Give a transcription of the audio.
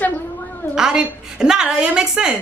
I didn't. Nah, it makes sense.